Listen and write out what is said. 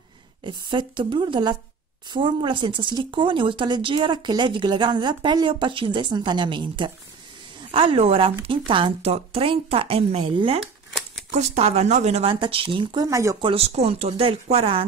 Effetto blur dalla formula senza silicone, ultraleggera, che leviga la grana della pelle e opacizza istantaneamente. Allora, intanto 30 ml costava 9,95, ma io con lo sconto del 40.